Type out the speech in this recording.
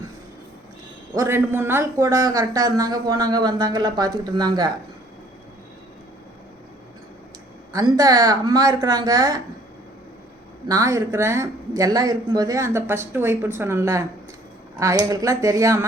ஒரு 2-3 நாள் கூட கரெக்டாக இருந்தாங்க, போனாங்க வந்தாங்க, எல்லாம் பார்த்துக்கிட்டு இருந்தாங்க. அந்த அம்மா இருக்கிறாங்க, நான் இருக்கிறேன், எல்லாம் இருக்கும்போதே அந்த ஃபஸ்ட்டு ஒய்ஃபுன்னு சொன்னேன்ல, எங்களுக்கெல்லாம் தெரியாமல்.